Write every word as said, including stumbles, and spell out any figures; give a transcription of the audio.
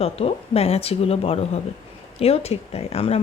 তত ব্যাঙাচিগুলো বড় হবে। এও ঠিক তাই, আমরা।